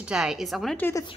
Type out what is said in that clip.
Today is I want to do the